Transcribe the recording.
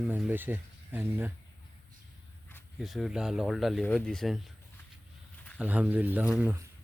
বেশি না কিছু ডাল ডালিও দিছেন, আলহামদুলিল্লাহ।